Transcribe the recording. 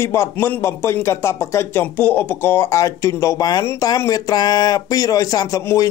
បទមិនបំពេញកាតព្វកិច្ចចំពោះឧបករណ៍អាចជួញដូរបានតាមមាត្រា231។